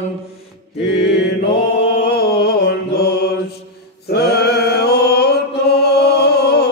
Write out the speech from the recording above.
Την όντως Θεοτόκον.